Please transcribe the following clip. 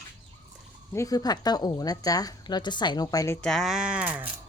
นี่คือผักตั้งโอนะจ๊ะ เราจะใส่ลงไปเลยจ้า